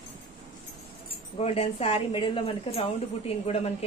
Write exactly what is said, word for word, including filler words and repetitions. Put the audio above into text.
Golden sari middle లో మనకి round బుటీన్ కూడా మనకి.